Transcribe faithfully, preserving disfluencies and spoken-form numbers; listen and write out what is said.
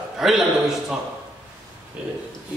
I really like the way she talk. Yeah.